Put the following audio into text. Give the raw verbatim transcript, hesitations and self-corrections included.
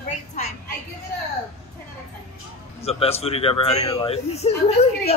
Great time. I give it a ten out of ten. It's the best food you've ever had in your life. This is really